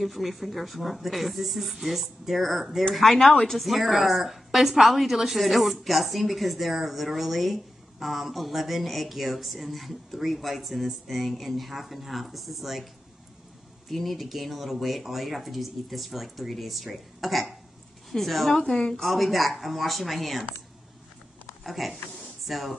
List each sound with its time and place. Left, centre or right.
0.0 s a woman's voice: centre
13.8 s a woman's voice: centre
18.6 s speech: centre
19.0 s a woman's voice: centre
21.6 s a woman's voice: centre